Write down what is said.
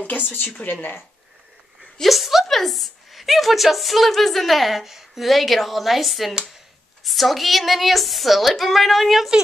Guess what you put in there? Your slippers! You put your slippers in there. They get all nice and soggy, and then you slip them right on your feet.